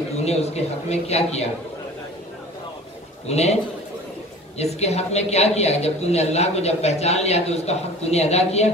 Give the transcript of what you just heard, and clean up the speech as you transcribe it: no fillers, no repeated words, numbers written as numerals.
तूने उसके हक में क्या किया, तूने इसके हक में क्या किया? जब तूने अल्लाह को जब पहचान लिया तो उसका हक तूने अदा किया।